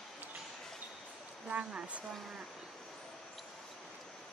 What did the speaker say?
Langa suangah.